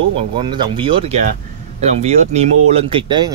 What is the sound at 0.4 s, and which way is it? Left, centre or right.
Speech, centre.